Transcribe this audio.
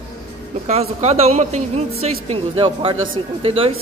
No caso, cada uma tem 26 pingos, né? O par dá 52.